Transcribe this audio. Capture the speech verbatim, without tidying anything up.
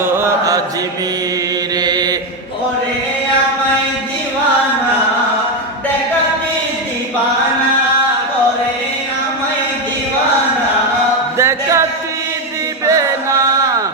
আজমিরে। করে আমায় দিওয়ানা, দেখা কি দিবানা, করে আমায় দিওয়ানা, দেখা কি দিবে না।